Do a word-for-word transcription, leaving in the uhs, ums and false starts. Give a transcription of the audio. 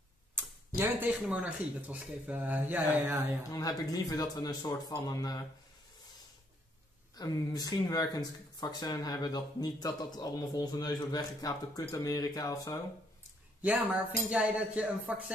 Jij bent tegen de monarchie, dat was ik even... Uh, ja, ja, ja, ja. Dan heb ik liever dat we een soort van een, uh, een misschien werkend vaccin hebben, dat niet dat dat allemaal voor onze neus wordt weggekaapt door kut Amerika of zo. Ja, maar vind jij dat je een vaccin